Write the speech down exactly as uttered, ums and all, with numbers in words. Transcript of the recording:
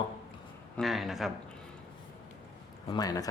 ง่ายนะครับ เอาใหม่นะครับ